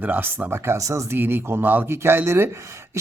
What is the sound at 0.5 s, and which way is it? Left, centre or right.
Speech, right.